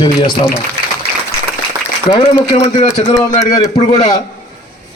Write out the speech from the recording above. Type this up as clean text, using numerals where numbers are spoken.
తెలియజేస్తా ఉన్నాం. గౌరవ ముఖ్యమంత్రి గారు చంద్రబాబు నాయుడు గారు ఎప్పుడు కూడా.